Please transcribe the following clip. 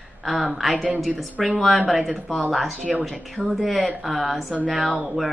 I didn't do the spring one, but I did the fall last year, which I killed it. So now we're